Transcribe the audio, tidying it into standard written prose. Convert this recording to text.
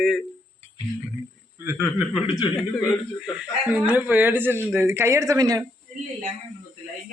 പിന്നെ പേടിച്ചിട്ടുണ്ട്. കൈയെടുത്ത പിന്നെ. ഇല്ലില്ല, അങ്ങനെ.